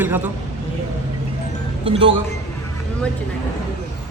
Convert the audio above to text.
खातो तुम्ही दोघं? मच्छी नाही.